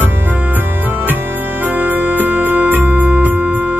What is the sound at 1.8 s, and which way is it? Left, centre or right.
Music, right.